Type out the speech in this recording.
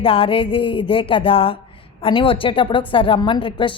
దారేది ఇదే కదా అని వచ్చేటప్పుడు ఒకసారి రమ్మని రిక్వెస్ట్.